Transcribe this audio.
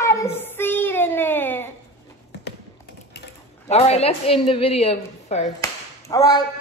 Had a seed in it. All right, let's end the video first. All right.